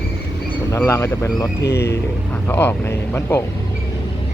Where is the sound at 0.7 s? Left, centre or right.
Centre.